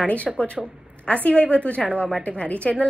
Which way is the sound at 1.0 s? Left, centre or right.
Left.